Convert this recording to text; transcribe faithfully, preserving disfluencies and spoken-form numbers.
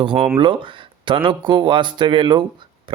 హోంలో తణుకు వాస్తవ్యులు.